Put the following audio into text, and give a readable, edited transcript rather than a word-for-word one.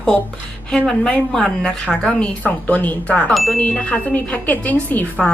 ทบให้มันไม่มันนะคะ ก็มี 2 ตัวนี้จ้ะ2ตัวนี้นะคะจะมี packaging สีฟ้า